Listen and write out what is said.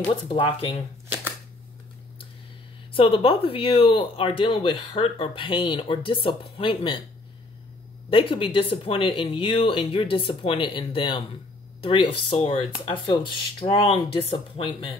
What's blocking? So the both of you are dealing with hurt or pain or disappointment. They could be disappointed in you and you're disappointed in them. Three of Swords. I feel strong disappointment.